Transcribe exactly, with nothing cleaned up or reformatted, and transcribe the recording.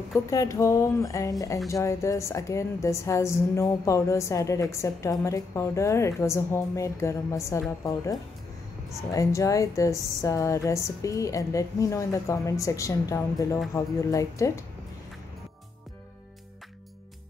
Cook at home and enjoy this. Again, this has no powders added except turmeric powder. It was a homemade garam masala powder. So enjoy this uh, recipe and let me know in the comment section down below how you liked it.